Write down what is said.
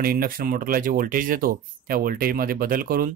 Induction मोटरला जे voltage देतो त्या व्होल्टेजमध्ये बदल करून.